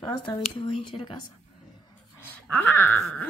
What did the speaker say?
Asta, uite, voi încerca asta. Ah!